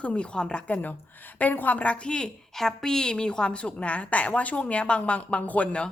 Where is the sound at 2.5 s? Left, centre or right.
Centre; by 5.8 s left.